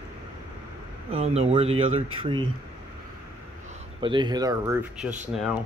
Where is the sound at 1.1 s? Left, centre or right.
Right.